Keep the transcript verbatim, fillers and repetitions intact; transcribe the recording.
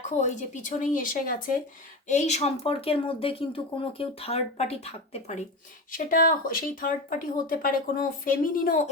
দেখো, এই যে পিছনেই এসে গেছে, এই সম্পর্কের মধ্যে কিন্তু কোনো কেউ থার্ড পার্টি থাকতে পারে। সেটা সেই থার্ড পার্টি হতে পারে কোনো ফেমিনিনও।